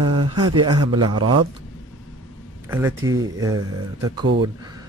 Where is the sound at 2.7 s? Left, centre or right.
Centre.